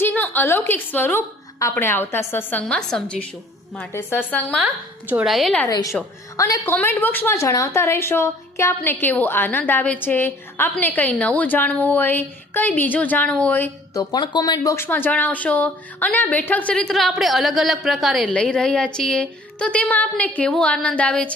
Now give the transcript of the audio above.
અલૌકિક સ્વરૂપ આપણે આવતા સત્સંગમાં સમજીશું. માટે સત્સંગમાં જોડાયેલા રહેશો અને કોમેન્ટ બોક્સમાં જણાવતા રહેશો કે આપને કેવો આનંદ આવે છે. આપને કંઈ નવું જાણવું હોય, કંઈ બીજું જાણવું હોય તો પણ કોમેન્ટ બોક્સમાં જણાવશો. અને આ બેઠક ચરિત્ર આપણે અલગ અલગ પ્રકારે લઈ રહ્યા છીએ, તો તેમાં આપને કેવો આનંદ આવે છે.